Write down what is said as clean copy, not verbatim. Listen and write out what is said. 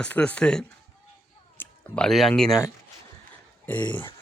আস্তে আস্তে বাড়ির আঙ্গিনায় এই।